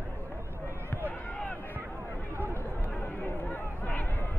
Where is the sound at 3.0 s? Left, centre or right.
Left.